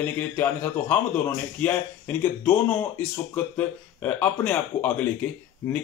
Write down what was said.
के लिए तैयार नहीं था, तो हम दोनों ने किया है, यानी कि दोनों इस वक्त अपने आप को आगे लेके।